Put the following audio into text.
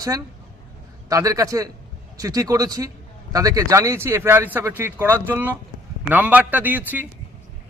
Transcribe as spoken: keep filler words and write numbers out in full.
তাদের কাছে চিঠি করেছি, তাদেরকে জানিয়েছি এফআইআর হিসাবে ট্রিট করার জন্য, নাম্বারটা দিয়েছি।